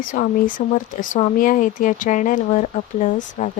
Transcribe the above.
स्वामी समर्थ. स्वामी आहेत या चॅनलवर आपलं स्वागत.